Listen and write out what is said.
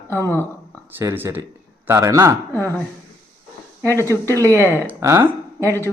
ஆமாம். சரி சரி, தரேன்னா. ஆ, என்கிட்ட சுட்டு இல்லையே. ஆ. என்கிட்ட.